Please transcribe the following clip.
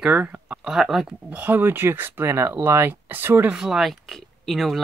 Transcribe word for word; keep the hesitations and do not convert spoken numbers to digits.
Like, like, how would you explain it? Like, sort of like, you know,